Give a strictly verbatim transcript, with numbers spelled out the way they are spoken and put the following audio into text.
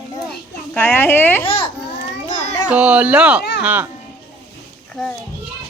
काय आहे? कल. हा.